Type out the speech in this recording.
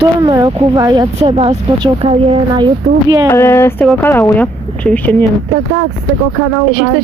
W którym roku Wariat Seba rozpoczął karierę na YouTubie? Ale z tego kanału, nie? Oczywiście nie. Tak, z tego kanału. Jeśli chcecie.